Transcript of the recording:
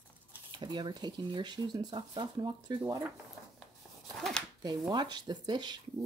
Have you ever taken your shoes and socks off and walked through the water? They watch the fish.